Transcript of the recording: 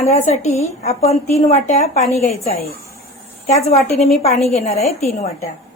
तांदळासाठी आपण 3 वाट्या पाणी घ्यायचं आहे. त्याच वाटीने मी पाणी घेणार आहे 3 वाट्या.